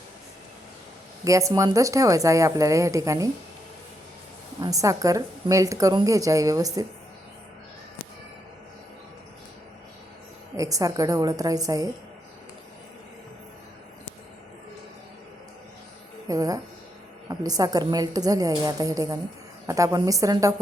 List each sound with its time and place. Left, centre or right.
1.2 s a woman's voice: centre
4.6 s a woman's voice: centre
10.6 s a woman's voice: centre
16.3 s a woman's voice: centre